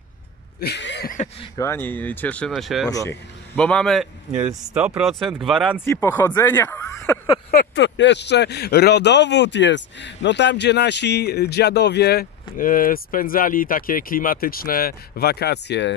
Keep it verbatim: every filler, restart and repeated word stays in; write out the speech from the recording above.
Kochani, cieszymy się, bo, bo mamy sto procent gwarancji pochodzenia. Tu jeszcze rodowód jest. No tam, gdzie nasi dziadowie spędzali takie klimatyczne wakacje.